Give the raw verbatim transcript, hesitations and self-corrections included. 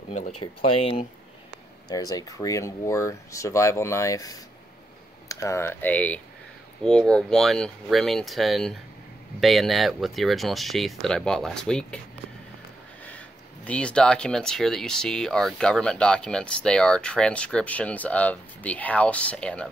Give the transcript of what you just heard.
Military plane. There's a Korean War survival knife, uh, a World War One Remington bayonet with the original sheath that I bought last week. These documents here that you see are government documents. They are transcriptions of the House and of